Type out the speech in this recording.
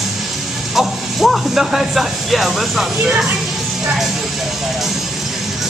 Oh, what? No, that's not. Yeah, that's not fair.